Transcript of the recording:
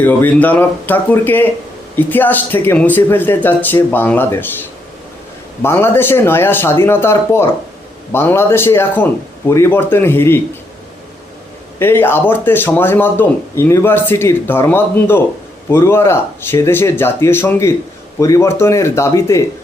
রবীন্দ্রনাথ ঠাকুরকে ইতিহাস থেকে মুছে ফেলতে যাচ্ছে বাংলাদেশ। বাংলাদেশে নয়া স্বাধীনতার পর বাংলাদেশে এখন পরিবর্তন হিড়িক। এই আবর্তে সমাজ মাধ্যম ইউনিভার্সিটির ধর্মান্ধ পড়ুয়ারা সেদেশের জাতীয় সঙ্গীত পরিবর্তনের দাবিতে।